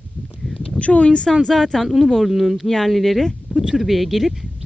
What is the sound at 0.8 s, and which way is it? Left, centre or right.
Speech, left.